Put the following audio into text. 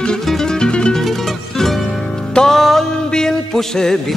También puse mi